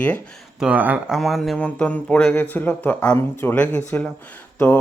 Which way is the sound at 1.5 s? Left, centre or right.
Centre.